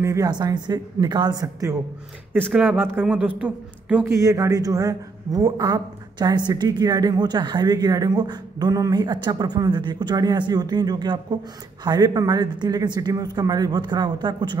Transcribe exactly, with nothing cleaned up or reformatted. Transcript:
भी आसानी से निकाल सकते हो। इसके अलावा बात करूँगा दोस्तों, क्योंकि ये गाड़ी जो है वो आप चाहे सिटी की राइडिंग हो चाहे हाईवे की राइडिंग हो, दोनों में ही अच्छा परफॉर्मेंस देती है। कुछ गाड़ियाँ ऐसी होती हैं जो कि आपको हाईवे पर माइलेज देती हैं, लेकिन सिटी में उसका माइलेज बहुत ख़राब होता है। कुछ।